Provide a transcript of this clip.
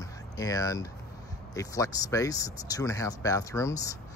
And a flex space. It's 2.5 bathrooms.